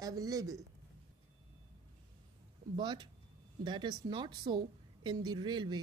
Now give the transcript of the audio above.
Available. But that is not so in the railway.